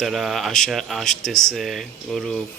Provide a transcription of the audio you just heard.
তারা আসতেছে গরু।